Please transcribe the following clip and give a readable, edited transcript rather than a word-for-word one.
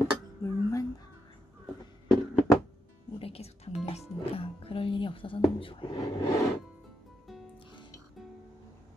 물만 물에 계속 담겨 있으니까 그럴 일이 없어서 너무 좋아요.